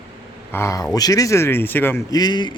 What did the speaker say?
아, 5 시리즈들이 지금 이